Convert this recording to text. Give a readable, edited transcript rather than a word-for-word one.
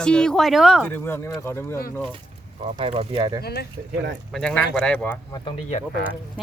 ซีข่อยเด้อ คือในเมืองนี่มันเขาในเมืองเนาะ ขออภัยบ่เบียร์เด้อ มันยังนั่งบ่ได้บ่มันต้องได้เหยียดขา